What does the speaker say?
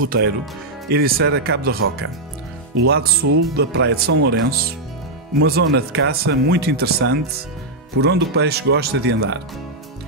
Roteiro, Ericeira Cabo da Roca, o lado sul da Praia de São Lourenço, uma zona de caça muito interessante por onde o peixe gosta de andar.